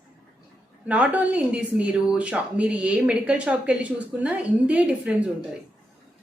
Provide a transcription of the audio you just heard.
Not only in this, మీరు ఏ medical షాప్కి వెళ్ళి చూసుకున్నా ఇంతే డిఫరెన్స్ ఉంటుంది.